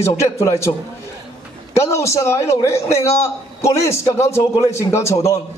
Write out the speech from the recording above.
Zo tep chu lai chu kan ho sangai lo reng renga college ka kal chho, college in kal chho don.